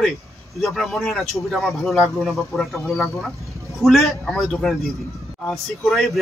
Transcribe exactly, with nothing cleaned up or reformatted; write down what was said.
যদি আপনার মনে হয় না ছবিটা আমার ভালো লাগলো না বা প্রোডাক্টটা ভালো লাগলো না, খুলে আমাদের দোকানে দিয়ে দিন। আর সিকোরাই।